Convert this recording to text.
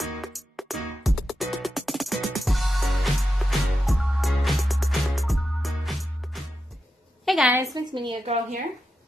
Hey guys, Mixed Media Girl here.